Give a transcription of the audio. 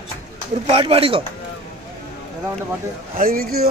ഒരു പാട്ട് പാടിക്കോ. ഏതാ പാട്ട്? അത് എനിക്ക്.